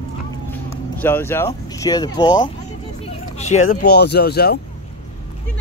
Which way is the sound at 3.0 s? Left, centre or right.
Left.